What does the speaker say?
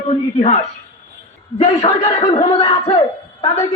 নতুন ইতিহাস। যেই সরকার এখন ক্ষমতায় আছে তাদেরকে।